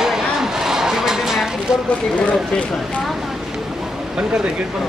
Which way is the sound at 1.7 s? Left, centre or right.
Centre.